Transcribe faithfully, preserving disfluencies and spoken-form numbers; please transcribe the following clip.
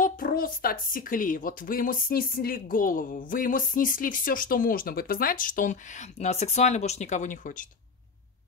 Просто отсекли, вот вы ему снесли голову, вы ему снесли все, что можно будет. Вы знаете, что он сексуально больше никого не хочет?